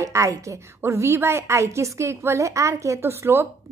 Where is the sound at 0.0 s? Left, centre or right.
Right.